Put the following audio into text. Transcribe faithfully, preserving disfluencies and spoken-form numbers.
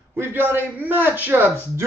We've got a matchups.